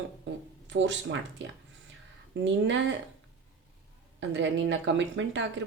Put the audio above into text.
Force ಮಾಡ್ತೀಯ. ನಿನ್ನ, ಅಂದರೆ ನಿನ್ನ ಕಮಿಟ್ಮೆಂಟ್ ಆಗಿರ್ಬೋದು.